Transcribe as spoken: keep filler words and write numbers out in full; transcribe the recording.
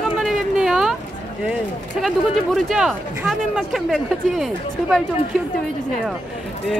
오랜만에 뵙네요. 예. 제가 누군지 모르죠? 카멘마켓 매거진 제발 좀 기억 좀 해주세요. 예.